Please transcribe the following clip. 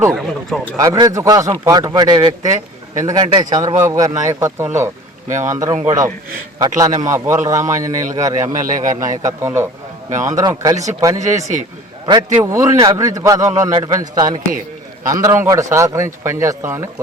అభివృద్ధి కోసం పాటుపడే వ్యక్తే. ఎందుకంటే చంద్రబాబు గారి నాయకత్వంలో మేమందరం కూడా, అట్లానే మా బూర్ల రామాంజనేయులు గారు ఎమ్మెల్యే గారి నాయకత్వంలో మేమందరం కలిసి పనిచేసి ప్రతి ఊరిని అభివృద్ధి పదంలో నడిపించడానికి అందరం కూడా సహకరించి పనిచేస్తామని.